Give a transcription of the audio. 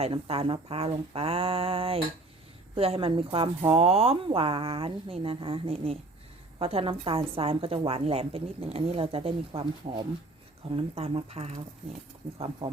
น้ำตาลมะพร้าวลงไป เพื่อให้มันมีความหอมหวานนี่นะคะนี่นี่เพราะถ้าน้ำตาลทรายมันก็จะหวานแหลมไปนิดหนึ่งอันนี้เราจะได้มีความหอมของน้ำตาลมะพร้าวเนี่ยมีความหอม